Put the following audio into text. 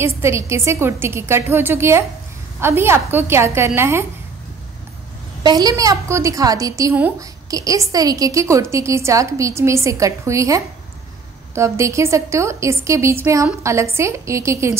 इस तरीके से कुर्ती की कट हो चुकी है। अभी आपको क्या करना है, पहले मैं आपको दिखा देती हूँ कि इस तरीके की कुर्ती की चाक बीच में से कट हुई है। तो आप देख ही सकते हो, इसके बीच में हम अलग से एक एक इंच।